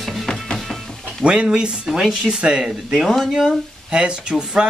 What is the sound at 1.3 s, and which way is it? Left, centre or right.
Speech, right.